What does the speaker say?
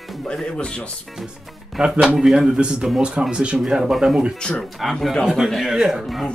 But it was just... Listen, after that movie ended, this is the most conversation we had about that movie. True. We moved on with our day. Yeah.